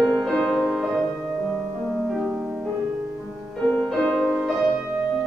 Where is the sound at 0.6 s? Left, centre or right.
Centre.